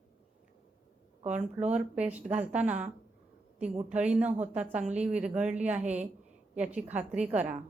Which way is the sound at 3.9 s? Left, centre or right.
Centre.